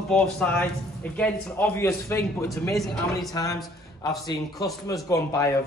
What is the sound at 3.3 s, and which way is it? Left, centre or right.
Speech, centre.